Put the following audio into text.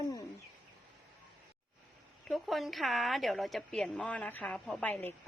ทุกคนคะเดี๋ยวเราจะเปลี่ยนหม้อนะคะ เพราะใบเล็ก